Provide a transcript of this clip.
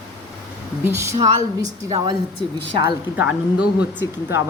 বিশাল বৃষ্টির আওয়াজ হচ্ছে, বিশাল, কিন্তু আনন্দও হচ্ছে, কিন্তু আবার।